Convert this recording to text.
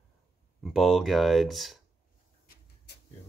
Ball guides.